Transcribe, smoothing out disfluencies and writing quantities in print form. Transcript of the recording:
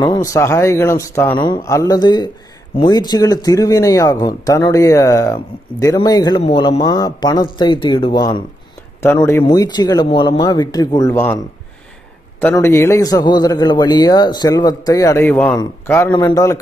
சகாயங்களும் ஸ்தானம் அல்லது முயற்சிகள் திருவினையாகும். தன்னுடைய திறமைகள் மூலமாக பணத்தை தேடுவான், தன்னுடைய முயற்சிகள் மூலமாக வெற்றி கொள்வான், தன்னுடைய இளைய சகோதரர்கள் வழியா செல்வத்தை அடைவான். காரணம் என்றால்